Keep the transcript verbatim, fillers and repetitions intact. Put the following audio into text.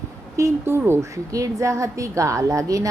কিন্তু রসিকের যাহাতে গা লাগে না।